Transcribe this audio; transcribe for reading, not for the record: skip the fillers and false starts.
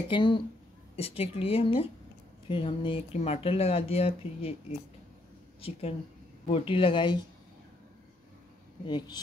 Second stick लिए हमने, फिर हमने एक टमाटर लगा दिया, फिर ये एक चिकन बोटी लगाई, एक।